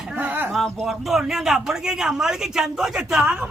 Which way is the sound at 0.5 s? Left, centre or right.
Centre.